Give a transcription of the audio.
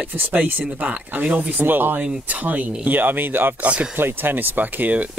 For space in the back? I mean, obviously, I'm tiny. Yeah, I mean, I could play tennis back here.